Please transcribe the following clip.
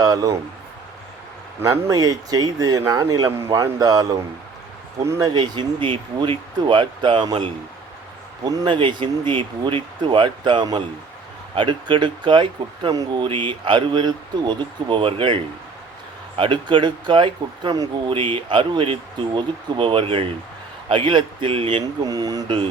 நன்மையைச் செய்து நானிலம் வாழ்ந்தாலும் புன்னகை சிந்தி பூரித்து வாழ்த்தாமல், புன்னகை சிந்தி பூரித்து வாழ்த்தாமல் அடுக்கடுக்காய் குற்றம் கூறி அருவருத்து ஒதுக்குபவர்கள், அடுக்கடுக்காய் குற்றம் கூறி அருவருத்து ஒதுக்குபவர்கள் அகிலத்தில் எங்கும் உண்டு.